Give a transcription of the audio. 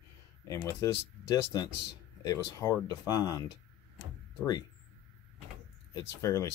And with this distance, it was hard to find 3. It's fairly